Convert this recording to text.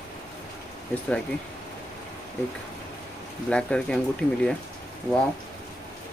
इस तरह की एक ब्लैक कलर की अंगूठी मिली है। वाह।